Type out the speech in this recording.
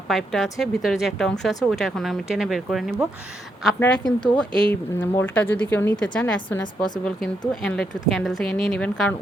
পাইপটা আছে, ভিতরে যে একটা অংশ আছে ওইটা এখন আমি টেনে বের করে নিব। আপনারা কিন্তু এই মোল্ডটা যদি কেউ নিতে চান, as soon as possible কিন্তু Enlight with candle থেকে নিয়ে নেবেন, কারণ